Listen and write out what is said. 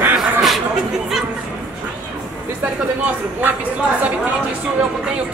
Freestyle que eu demonstro, um absurdo, sabe que disso eu contenho.